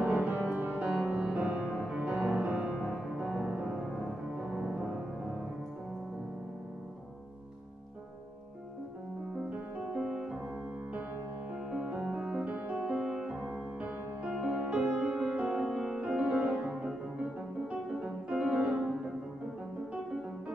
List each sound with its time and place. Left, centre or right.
0.0 s music: right
9.5 s music: centre
11.7 s music: right
17.6 s music: centre